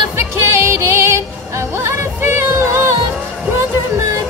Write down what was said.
Suffocated. I wanna feel love run through my